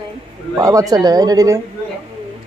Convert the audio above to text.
പച്ചല്ലേ അതിന്റെ ഇടയിൽ?